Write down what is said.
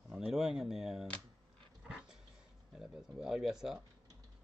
On en est loin, hein, mais à la base, on va arriver à ça.